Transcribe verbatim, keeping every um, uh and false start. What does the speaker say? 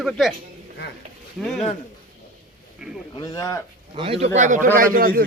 করতে। বুঝলেন? আমি যা আমি তো কয় বছর গাড়ি চালাচ্ছি।